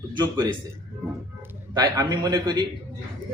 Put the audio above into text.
যোগ করেছে। তাই আমি মনে করি।